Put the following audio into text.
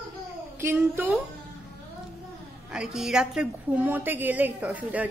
কিন্তু আর কি রাত্রে ঘুমোতে গেলে একটু অসুবিধা।